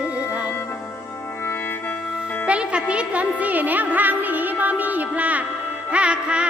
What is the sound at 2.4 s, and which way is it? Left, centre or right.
Music, centre.